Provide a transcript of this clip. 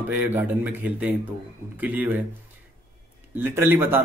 पे गार्डन में खेलते हैं, तो उनके लिए है। लिटरली बता।